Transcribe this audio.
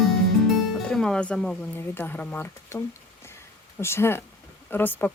Отримала замовлення від агромаркету. Вже розпакувала.